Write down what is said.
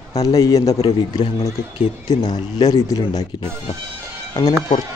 നല്ല ഈ എന്താ പറയുക വിഗ്രഹങ്ങളൊക്കെ കെത്തി നല്ല രീതിയിൽ ഉണ്ടാക്കിയിട്ടുണ്ട് കേട്ടോ. അങ്ങനെ കുറച്ച്.